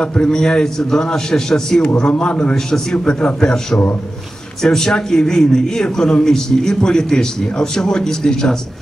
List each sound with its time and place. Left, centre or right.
0.0 s a man's voice: left
4.6 s a man's voice: centre